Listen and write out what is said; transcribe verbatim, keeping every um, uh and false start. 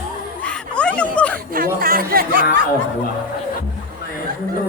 โอ้ยลุงบอล กูว่าแม่งปัญญาอ่อนว่ะ ทำไม ลูก